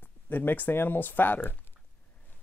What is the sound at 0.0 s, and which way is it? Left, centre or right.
Speech, left.